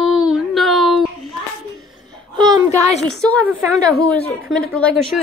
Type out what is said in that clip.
No. Guys, we still haven't found out who has committed the Lego shooting.